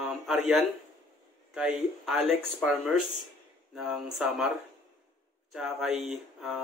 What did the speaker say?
Arian, kay Alex Farmers ng Samar, tsaka kay